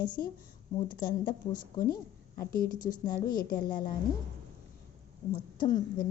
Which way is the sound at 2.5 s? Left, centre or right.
Left.